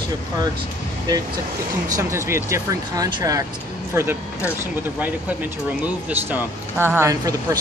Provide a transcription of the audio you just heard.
Parks, it can sometimes be a different contract for the person with the right equipment to remove the stump than for the person.